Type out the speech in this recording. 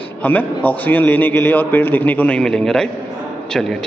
हमें ऑक्सीजन लेने के लिए और पेड़ देखने को नहीं मिलेंगे, राइट। चलिए।